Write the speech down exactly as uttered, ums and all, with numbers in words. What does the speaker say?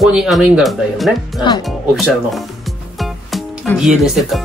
こにあのイングランド代表のね、あの、はい、オフィシャルのディーエヌエーステッカー。